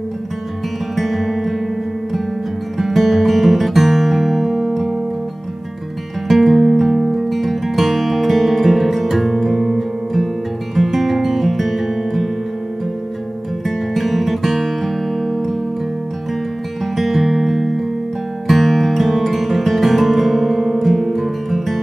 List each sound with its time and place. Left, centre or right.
0.9 s music: centre
2.8 s guitar: centre
6.2 s music: centre
13.7 s music: centre
16.9 s music: centre